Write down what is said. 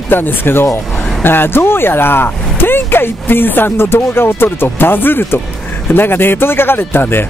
たんですけど、どうやら天下一品さんの動画を撮るとバズると、なんかネットで書かれてたんで。